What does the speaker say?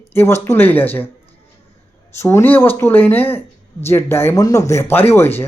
એ વસ્તુ લઈ લે છે. સોની એ વસ્તુ લઈને જે ડાયમંડનો વેપારી હોય છે.